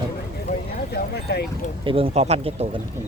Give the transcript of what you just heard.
ไปเบิ่งพ่อพันธุ์จักโตกัน